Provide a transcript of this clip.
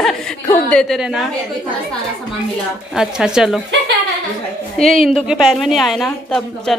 खूब देते रहना। सारा सामान मिला। अच्छा चलो, ये इंदू के पैर में नहीं आए ना तब चलो।